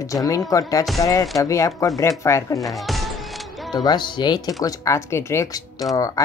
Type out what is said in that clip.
ज़मीन को टच करे तभी आपको ड्रैग फायर करना है। तो बस यही थी कुछ आज की ट्रिक्स। तो।